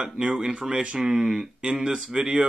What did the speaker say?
New information in this video.